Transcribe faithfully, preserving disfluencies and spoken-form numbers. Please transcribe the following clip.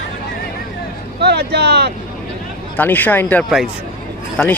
Tanisha enterprise. Tanisha.